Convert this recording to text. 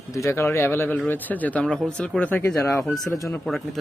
দুইটা কালারই অ্যাভেলেবেল রয়েছে। যেহেতু আমরা হোলসেল করে থাকি, যারা হোলসেলের জন্য প্রোডাক্ট নিতে